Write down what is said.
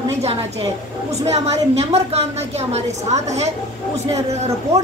नहीं जाना चाहिए। उसमें हमारे मेंबर कामना के हमारे साथ है, उसने रिपोर्ट।